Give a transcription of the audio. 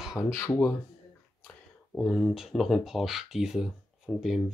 Handschuhe und noch ein paar Stiefel von BMW.